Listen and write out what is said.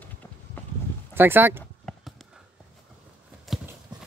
5-5.